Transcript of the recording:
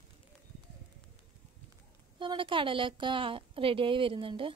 നമ്മുടെ കടലൊക്കെ റെഡിയായി വരുന്നുണ്ട്.